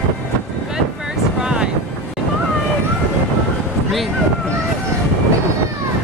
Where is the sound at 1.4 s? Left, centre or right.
Centre.